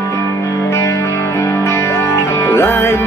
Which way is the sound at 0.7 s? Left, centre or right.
Left.